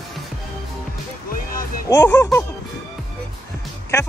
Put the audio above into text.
Whoa! Careful.